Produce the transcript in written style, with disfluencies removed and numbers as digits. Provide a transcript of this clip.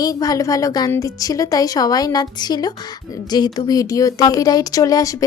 ভালো ভালো গান দিচ্ছিল, তাই সবাই নাচছিল। যেহেতু ভিডিওতে কপিরাইট চলে আসবে।